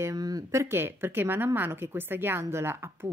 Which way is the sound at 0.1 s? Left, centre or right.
Right.